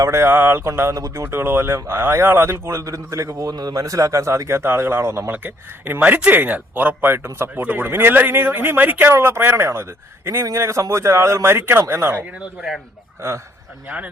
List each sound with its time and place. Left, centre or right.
0.0 s speech: right
5.3 s speech: right
9.1 s speech: right
13.8 s speech: right